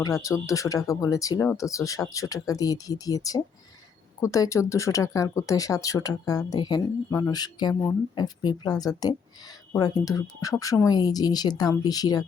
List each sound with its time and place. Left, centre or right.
0.0 s speech: centre